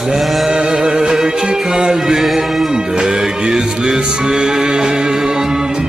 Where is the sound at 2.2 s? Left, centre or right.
Centre.